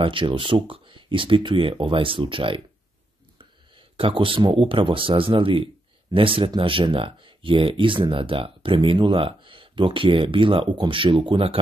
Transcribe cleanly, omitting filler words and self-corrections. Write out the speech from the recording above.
Suk ispituje ovaj slučaj. Kako smo upravo saznali, nesretna žena je iznenada preminula dok je bila u komšiluku na